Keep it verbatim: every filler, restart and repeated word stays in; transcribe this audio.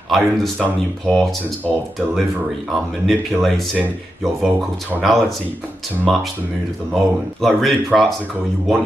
I understand the importance of delivery and manipulating your vocal tonality to match the mood of the moment. Like really practical, you want